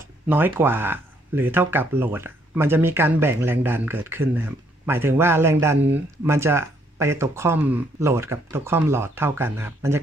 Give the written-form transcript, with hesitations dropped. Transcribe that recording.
น้อยกว่าหรือเท่ากับโหลด มันจะมีการแบ่งแรงดันเกิดขึ้นนะครับ หมายถึงว่าแรงดันมันจะไปตกคร่อมโหลดกับตกคร่อมหลอดเท่ากันนะครับ มันจะ